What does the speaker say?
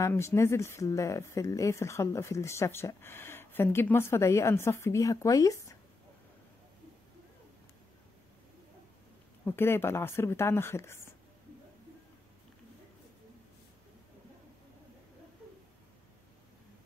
مش نازل في الشفشق. فنجيب مصفى ضيقه نصفي بيها كويس، وكده يبقى العصير بتاعنا خلص.